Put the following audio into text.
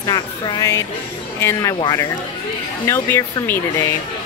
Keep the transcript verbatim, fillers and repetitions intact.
Not fried, and my water. No beer for me today.